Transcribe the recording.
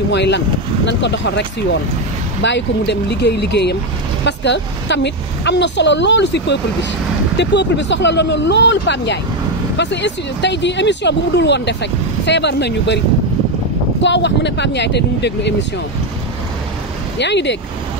Mooy lan? Nañ ko doxal rek ci yoon, bàyyi ko mu dem liggéey liggéeyam, parce que tamit am na solo loolu ci peuple bi, te peuple bi soxla la na loolu Pape Ndiaye, parce que tey jii émission bu mu dul woon def rek feebar nañu bëri. Koo wax mu ne Pape Ndiaye tey du mu déglu émission bi, yaa ngi dégg.